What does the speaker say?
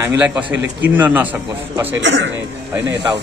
हामीलाई कसैले किन्न नसकोस्, कसैले चाहिँ होइन यता।